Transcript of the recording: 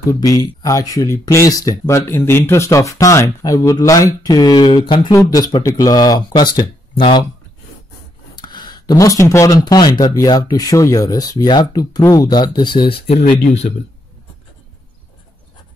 Could be actually placed in. But in the interest of time, I would like to conclude this particular question. Now, the most important point that we have to show here is we have to prove that this is irreducible.